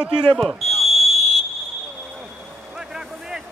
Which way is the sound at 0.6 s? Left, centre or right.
Centre.